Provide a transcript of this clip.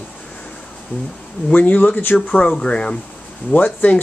When you look at your program, what things